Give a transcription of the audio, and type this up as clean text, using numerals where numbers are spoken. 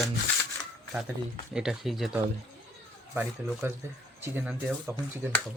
তাড়াতাড়ি এটা খেয়ে যেতে হবে, বাড়িতে লোক আসবে, চিকেন আনতে যাবো, তখন চিকেন খাবো।